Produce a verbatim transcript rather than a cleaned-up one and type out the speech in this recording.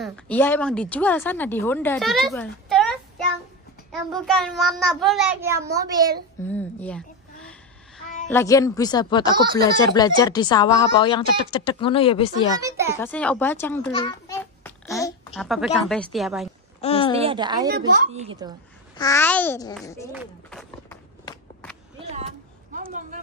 Iya, emang dijual sana di Honda. Terus, dijual. Terus yang yang bukan warna black, yang mobil. Hmm, iya. Lagian bisa buat aku belajar-belajar di sawah apa yang cedek-cedek ngono ya, Besti ya. Dikasih ya Obacang dulu. Eh? Apa pegang Besti apa? Besti ada air Besti gitu. Air. Bilang, ngomong.